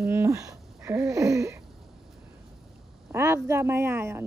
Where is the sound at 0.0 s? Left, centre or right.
Centre.